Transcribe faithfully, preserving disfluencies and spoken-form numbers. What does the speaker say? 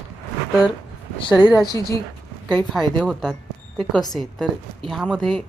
तर शरीराची जी काही फायदे होतात ते कसे? तर ह्यामध्ये.